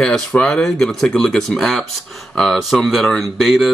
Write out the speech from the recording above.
Cash Friday. Gonna take a look at some apps, some that are in beta,